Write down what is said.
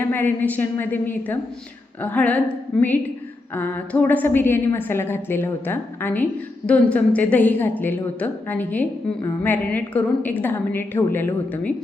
मॅरिनेशनमध्ये मी इथं हळद, मीठ, थोडासा बिर्याणी मसाला घातलेला होता आणि 2 चमचे दही घातलेलं होतं आणि हे मॅरिनेट करून एक 10 मिनिट ठेवलेलं होतं मी.